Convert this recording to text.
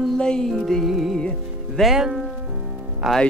Lady. Then I